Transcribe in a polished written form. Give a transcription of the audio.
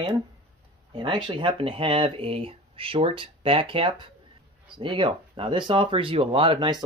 And I actually happen to have a short back cap. So there you go. Now this offers you a lot of nice